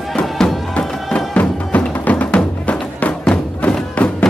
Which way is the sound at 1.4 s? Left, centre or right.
Left.